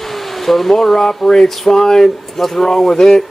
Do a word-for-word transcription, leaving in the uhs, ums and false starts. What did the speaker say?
So the motor operates fine, nothing wrong with it.